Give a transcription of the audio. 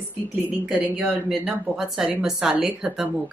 इसकी क्लीनिंग करेंगे और मेरे ना बहुत सारे मसाले ख़त्म हो गए।